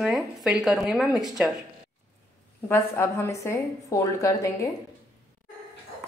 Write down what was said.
में फिल करूँगी मैं मिक्सचर। बस अब हम इसे फोल्ड कर देंगे।